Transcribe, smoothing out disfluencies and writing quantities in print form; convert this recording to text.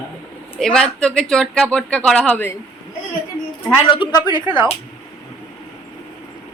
এবার তোকে চটকা পটকা করা হবে। হ্যাঁ, নতুন কপি রেখে দাও।